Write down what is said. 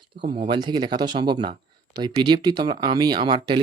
দেখো, মোবাইল থেকে লেখা তো সম্ভব না, তো এই পিডিএফটি তোমরা আমি আমার।